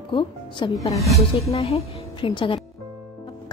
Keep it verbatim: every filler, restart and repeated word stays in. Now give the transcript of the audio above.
आपको सभी पराठों को सेकना है। फ्रेंड्स, अगर आप